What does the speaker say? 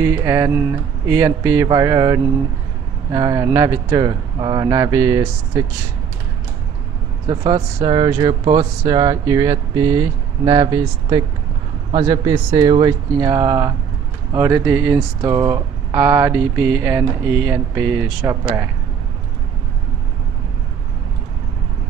And ENP via Navitor or Navi Stick. The first, you post USB Navi Stick on the PC which already installed RDP and ENP software.